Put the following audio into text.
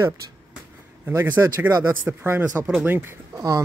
And like I said, check it out. That's the Primus. I'll put a link on